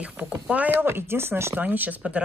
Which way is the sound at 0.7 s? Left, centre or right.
Right.